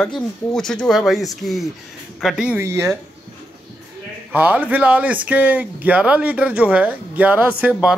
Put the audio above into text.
कि पूंछ जो है भाई इसकी कटी हुई है। हाल फिलहाल इसके 11 लीटर जो है, 11 से 12।